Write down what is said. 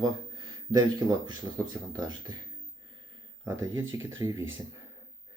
9 кВт почали хлопці вантажити. А дає тільки 3,8.